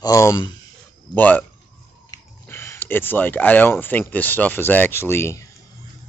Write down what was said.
But it's like, I don't think this stuff is actually